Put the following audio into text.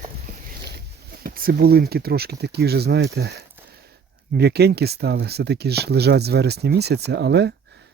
Цибулинки трошки такі вже, знаєте, м'якенькі стали, все-таки ж лежать з вересня місяця, але.